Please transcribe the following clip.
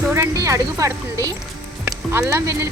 చూడండి, అడుగు పడుతుంది. అల్లం వెల్లుల్లి.